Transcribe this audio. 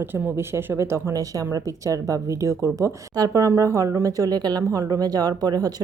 হচ্ছে মুভি শেষ হবে তখন এসে আমরা পিকচার বা ভিডিও করব। তারপর আমরা হল রুমে চলে গেলাম। হল রুমে যাওয়ার পরে হচ্ছে